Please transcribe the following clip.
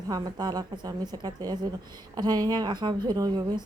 Sadāmattā hāragajā missakā ca yasassino, thanayaṃ āga pajjunno yo